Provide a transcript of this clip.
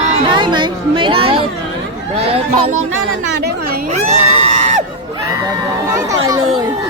ได้ไหม ไม่ได้หรอขอมองหน้านานๆได้ไหม ไปเลย